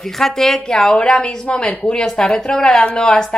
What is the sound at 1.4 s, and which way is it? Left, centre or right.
A woman's voice, left.